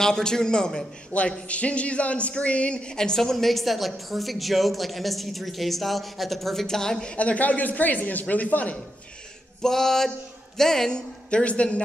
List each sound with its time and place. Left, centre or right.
0.0 s a man's voice: centre
1.1 s speech: left
7.2 s a man's voice: left
9.6 s a man's voice: centre
11.2 s a woman's voice: left